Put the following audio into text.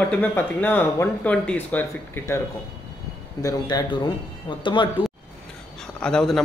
மட்டுமே பார்த்தீங்கன்னா 120 square feet கிட்ட இருக்கும் இந்த room, tattoo room. மொத்தமாக 2, அதாவது நம்ம.